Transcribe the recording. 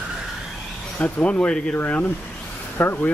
That's one way to get around them. Cartwheel.